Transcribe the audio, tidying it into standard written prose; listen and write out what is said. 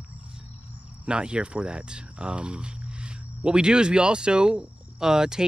Not here for that. What we do is we also take